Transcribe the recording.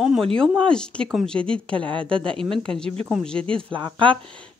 واليوم جبت لكم الجديد كالعادة، دائما كنجيب لكم الجديد في العقار.